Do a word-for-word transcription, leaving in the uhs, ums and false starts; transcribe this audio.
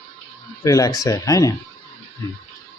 Relax है, है ने? हम्म।